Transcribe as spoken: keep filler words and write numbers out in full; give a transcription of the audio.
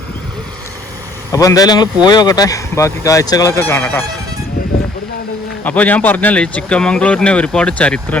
അപ്പോൾ എന്തായാലും ഞങ്ങൾ പോയി നോക്കട്ടെ, ബാക്കി കാഴ്ചകളൊക്കെ കാണാം. അപ്പോൾ ഞാൻ പറഞ്ഞല്ലേ, ഈ ചിക്കമംഗ്ലൂരിന് ഒരുപാട് ചരിത്രം.